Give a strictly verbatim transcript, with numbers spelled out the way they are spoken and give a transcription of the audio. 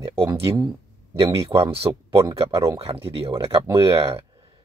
อมยิ้มยังมีความสุขปนกับอารมณ์ขันทีเดียวนะครับ เมื่อ